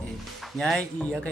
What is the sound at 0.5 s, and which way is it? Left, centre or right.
Speech, centre.